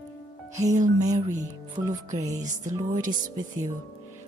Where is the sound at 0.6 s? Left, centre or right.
Right.